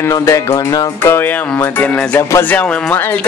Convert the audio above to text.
No te conozco bien, me tienes espaciado en Marte.